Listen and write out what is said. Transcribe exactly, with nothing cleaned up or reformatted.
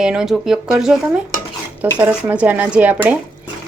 એનો જ ઉપયોગ કરજો તમે. તો સરસ મજાના જે આપણે